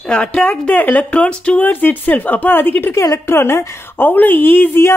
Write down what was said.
Attract the electrons towards itself. அப்போ அதுக்கிட்ட இருக்க எலக்ட்ரானை அவ்வளோ ஈஸியாக.